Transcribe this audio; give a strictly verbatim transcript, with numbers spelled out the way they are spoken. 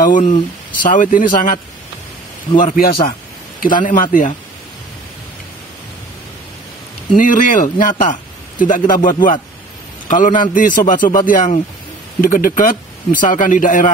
Daun sawit ini sangat luar biasa. Kita nikmati ya. Ini real, nyata, tidak kita buat-buat. Kalau nanti sobat-sobat yang deket-deket, misalkan di daerah